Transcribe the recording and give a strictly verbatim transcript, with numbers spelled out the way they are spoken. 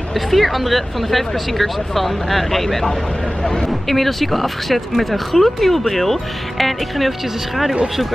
De vier andere van de vijf klassiekers van uh, Ray-Ban. Inmiddels zie ik al afgezet met een gloednieuwe bril. En ik ga nu eventjes de schaduw opzoeken.